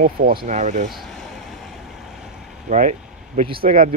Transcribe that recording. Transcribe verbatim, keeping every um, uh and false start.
More false narratives, right? But you still gotta do.